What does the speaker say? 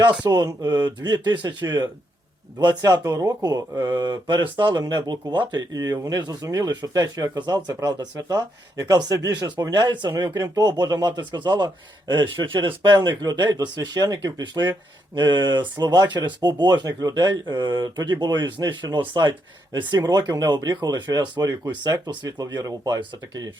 Часу 2020 року перестали мене блокувати, і вони зрозуміли, що те, що я казав, це правда свята, яка все більше сповняється. Ну і окрім того, Божа Мати сказала, що через певних людей до священиків пішли слова через побожних людей. Тоді було і знищено сайт 7 років, не обріхували, що я створюю якусь секту світло віри УПА і все таке інше.